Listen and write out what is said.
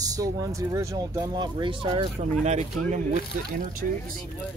Still runs the original Dunlop race tire from the United Kingdom with the inner tubes.